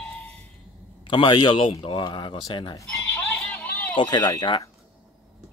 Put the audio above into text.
咁啊，呢個撈唔到啊，個聲係 OK 啦，而家。